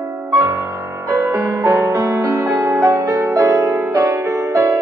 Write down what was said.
(no speech)